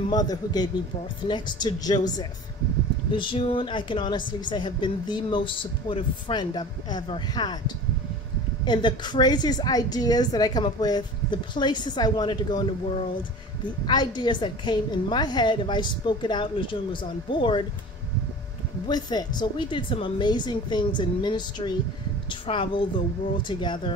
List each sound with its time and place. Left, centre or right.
0.1 s a woman's voice: centre
13.8 s a woman's voice: centre
18.9 s a woman's voice: centre